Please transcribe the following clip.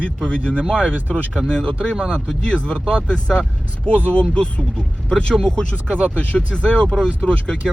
Відповіді немає, відстрочка не отримана, тоді звертатися з позовом до суду. Причому хочу сказати, що ці заяви про відстрочку, які